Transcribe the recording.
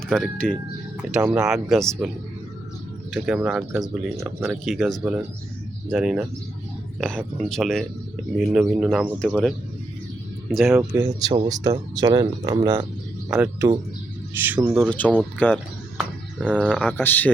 একটি, এটা আমরা আখ গাছ বলি, এটাকে আমরা আখ গাছ বলি। আপনারা কি গাছ বলেন জানি না, এক এক অঞ্চলে ভিন্ন ভিন্ন নাম হতে পারে। যাই হোক, এ হচ্ছে অবস্থা। চলেন আমরা আরেকটু সুন্দর চমৎকার আকাশে।